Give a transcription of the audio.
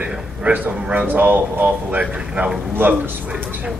The rest of them runs all off electric, and I would love to switch.